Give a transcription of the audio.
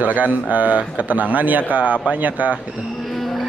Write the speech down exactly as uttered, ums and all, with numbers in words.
Misalkan eh, ketenangannya kah, apanya kah gitu.